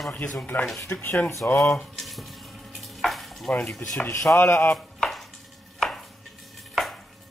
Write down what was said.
Einfach hier so ein kleines Stückchen, so. Machen die ein bisschen die Schale ab.